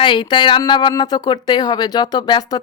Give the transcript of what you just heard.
তাই রান্না বান্না তো করতেই হবে, যত ব্যস্ত।